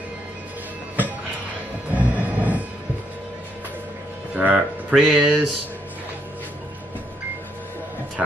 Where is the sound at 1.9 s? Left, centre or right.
Right.